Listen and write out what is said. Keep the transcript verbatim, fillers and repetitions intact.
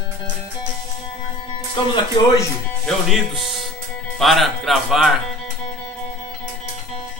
Estamos aqui hoje, reunidos, para gravar.